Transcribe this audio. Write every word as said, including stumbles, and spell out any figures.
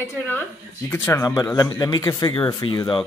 I turn it on? You can turn it on, but let me, let me configure it for you though.